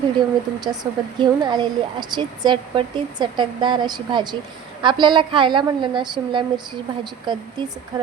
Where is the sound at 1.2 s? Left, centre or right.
Centre.